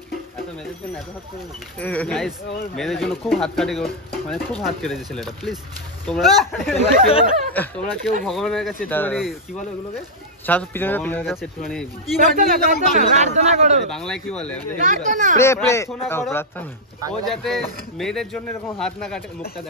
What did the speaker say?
এত মেয়েদের জন্য এত হাত করে, গাইস, মেয়েদের জন্য খুব হাত কাটে, মানে খুব হাত কেটেছে ছেলেটা। প্লিজ তোমরা কেউ ভগবানের কাছে একটুখানি, কি বলে ওগুলোকে, ভগবানের কাছে একটুখানি প্রার্থনা করো। বাংলায় কি বলে? প্রার্থনা করো, ও যাতে মেয়েদের জন্য এরকম হাত না কাটে। মুখটা।